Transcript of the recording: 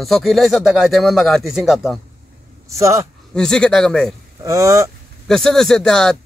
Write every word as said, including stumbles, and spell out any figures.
Sokiilay sadaqaytay ma magaartiisin qabtan. Sa. Insika dhagameer. Qisada saddexaad.